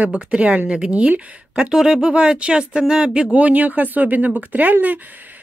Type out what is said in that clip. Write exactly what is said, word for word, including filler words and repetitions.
Бактериальная гниль, которая бывает часто на бегониях, особенно бактериальная.